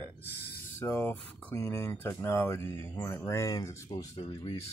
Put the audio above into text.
Self-cleaning technology. When it rains, it's supposed to release